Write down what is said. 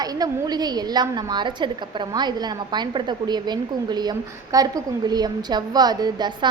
இந்த மூலிகை எல்லாம் நம்ம அரைச்சதுக்கப்புறமா இதில் நம்ம பயன்படுத்தக்கூடிய வெண்குங்குளியம், கருப்பு குங்குளியம், ஜவ்வாது,